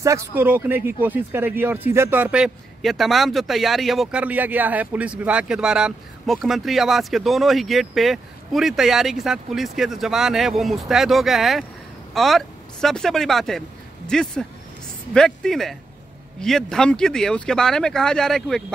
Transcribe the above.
शख्स को रोकने की कोशिश करेगी। और सीधे तौर पे ये तमाम जो तैयारी है वो कर लिया गया है पुलिस विभाग के द्वारा। मुख्यमंत्री आवास के दोनों ही गेट पे पूरी तैयारी के साथ पुलिस के जो जवान है वो मुस्तैद हो गए हैं। और सबसे बड़ी बात है, जिस व्यक्ति ने ये धमकी दी है उसके बारे में कहा जा रहा है कि वो एक